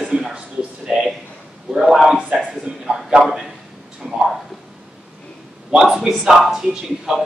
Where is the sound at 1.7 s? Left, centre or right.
Centre.